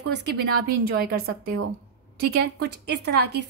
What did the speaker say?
को इसके बिना भी इंजॉय कर सकते हो, ठीक है। कुछ इस तरह की।